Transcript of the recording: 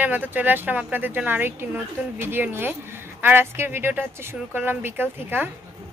মতো চলে আসলাম আপনাদের জন্য আরো একটি নতুন ভিডিও নিয়ে। আর আজকের ভিডিওটা হচ্ছে শুরু করলাম বিকাল থেকে।